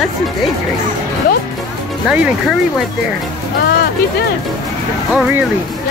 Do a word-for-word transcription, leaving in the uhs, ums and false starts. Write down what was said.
That's too dangerous. Nope. Not even Curry went there. Uh, he did. Oh, really?